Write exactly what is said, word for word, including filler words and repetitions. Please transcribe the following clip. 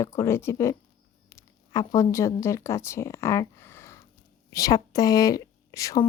করে দিবেন আপনজনদের কাছে। আর সপ্তাহের সোম।